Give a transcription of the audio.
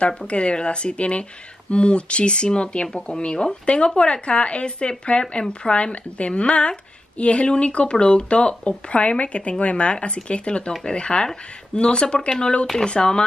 Porque de verdad sí tiene muchísimo tiempo conmigo. Tengo por acá este Prep and Prime de MAC y es el único producto o primer que tengo de MAC, así que este lo tengo que dejar. No sé por qué no lo he utilizado más.